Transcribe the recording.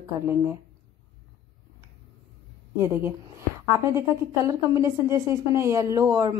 कर लेंगे। ये देखिए, आपने देखा कि कलर कॉम्बिनेशन जैसे इसमें ना येलो और